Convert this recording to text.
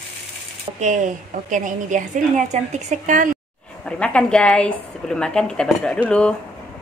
Oke, nah ini dia hasilnya, cantik sekali. Mari makan guys. Sebelum makan kita berdoa dulu.